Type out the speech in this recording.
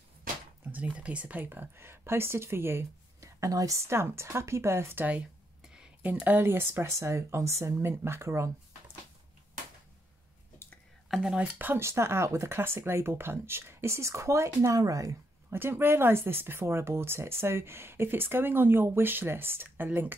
Underneath a piece of paper, posted for you. And I've stamped happy birthday in early espresso on some mint macaron. And then I've punched that out with a classic label punch. This is quite narrow. I didn't realise this before I bought it. So if it's going on your wish list, a link